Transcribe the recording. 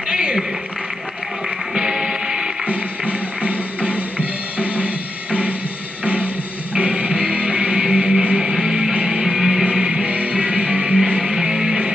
Thank you.